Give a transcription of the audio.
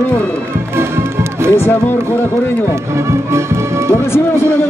Ese amor coracoreño. Lo recibimos una vez.